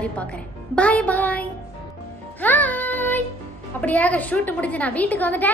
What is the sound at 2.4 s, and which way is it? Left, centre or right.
Music, centre.